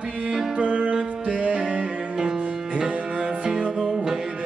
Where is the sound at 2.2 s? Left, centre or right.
Right.